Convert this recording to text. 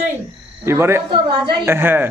এবারে হ্যাঁ।